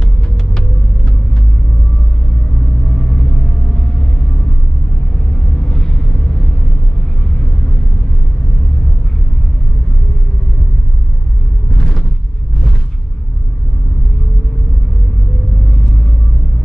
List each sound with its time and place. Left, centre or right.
2.9 s vehicle: left
5.7 s vehicle: centre
11.7 s a sound: centre